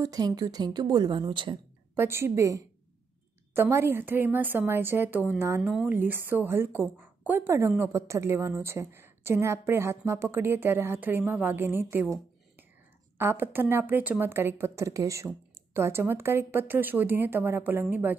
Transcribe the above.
Thank you, thank you બોલવાનું છે. પછી 2, તમારી હથેળીમાં સમાઈ જાય તો નાનો, લીસો, હલકો કોઈ પણ રંગનો પથ્થર લેવાનો છે, જેને આપણે હાથમાં પકડીએ ત્યારે હથેળીમાં વાગે નહીં તેવો. આ પથ્થરને આપણે ચમત્કારિક પથ્થર કહેશું. તો આ ચમત્કારિક પથ્થર શોધીને તમારા પલંગની બાજુ.